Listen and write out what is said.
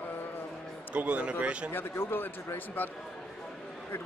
Google integration. Yeah, the Google integration, but it